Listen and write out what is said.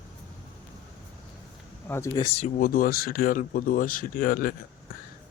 আজকে এসেছি বধুয়া সিরিয়াল। বধুয়া সিরিয়ালে।